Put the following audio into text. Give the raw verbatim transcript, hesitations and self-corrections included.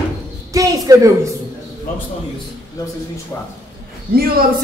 Quem escreveu isso? Langston Hughes, mil novecentos e vinte e quatro. mil novecentos.